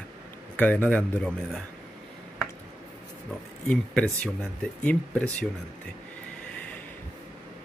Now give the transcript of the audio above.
Cadena de Andrómeda. No, impresionante, impresionante.